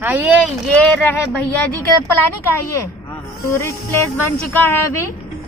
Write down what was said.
ये रहे भैया जी के पलानी का है ये टूरिस्ट प्लेस बन चुका है अभी।